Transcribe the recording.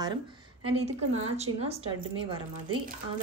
ஆரம். அண்ட் இதுக்கு மேட்சிங்காக ஸ்டட்டுமே வர மாதிரி. அந்த.